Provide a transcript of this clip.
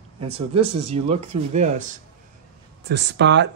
And so this is, you look through this to spot